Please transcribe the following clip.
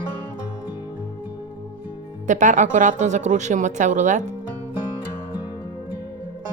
Тепер акуратно закручуємо це в рулет.